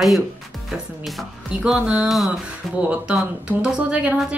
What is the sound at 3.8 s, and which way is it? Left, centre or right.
Music, centre.